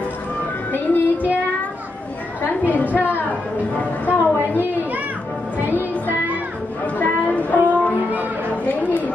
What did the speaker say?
林怡佳、陈品彻、赵文义、陈义山、詹峰、林以。